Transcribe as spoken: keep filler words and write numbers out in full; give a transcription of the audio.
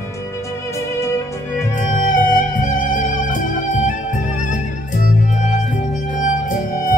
(no speech)